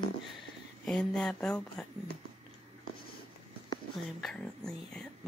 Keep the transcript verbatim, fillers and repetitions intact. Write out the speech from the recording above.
And that bell button. I am currently at